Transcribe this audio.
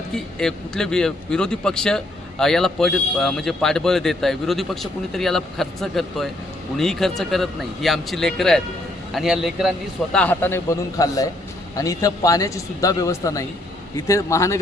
की कुठले विरोधी पक्ष याला म्हणजे पाठबळ देत आहे, विरोधी पक्ष कुणीतरी याला खर्च करतोय. कुणीही खर्च करत नाही. ही आमची लेकरं आहेत आणि या लेकरांनी स्वतः हाताने बनवून खाल्लं आहे आणि इथं पाण्याची सुद्धा व्यवस्था नाही. इथे महानगर.